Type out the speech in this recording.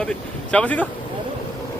Siapa sih itu?